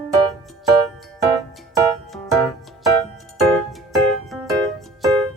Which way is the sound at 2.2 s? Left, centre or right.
Centre.